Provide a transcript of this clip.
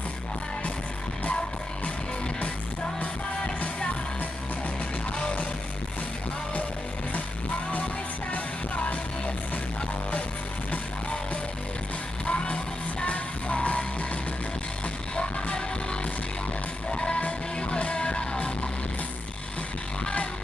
Right that we get so much done, but always, always, always have fun. Yes, always, always, always have fun. Why would you live anywhere else? Why